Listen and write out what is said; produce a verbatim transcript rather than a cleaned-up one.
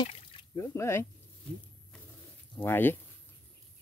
Rớt nữa vậy. Hoài vậy.